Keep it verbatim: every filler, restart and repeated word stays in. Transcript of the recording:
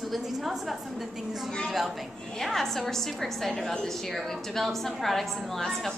So Lindsay, tell us about some of the things you're developing. Yeah, so we're super excited about this year. We've developed some products in the last couple